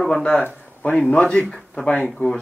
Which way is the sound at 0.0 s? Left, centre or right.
Centre.